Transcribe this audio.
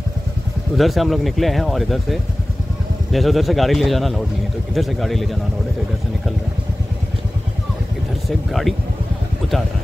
उधर से हम लोग निकले हैं और इधर से, जैसे उधर से गाड़ी ले जाना अलाउड नहीं है, तो इधर से गाड़ी ले जाना अलाउड है, तो इधर से निकल रहे हैं और इधर से गाड़ी उतार रहे हैं।